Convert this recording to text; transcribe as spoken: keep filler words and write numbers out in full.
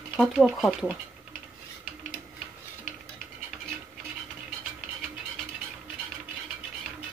خطوة بخطوة.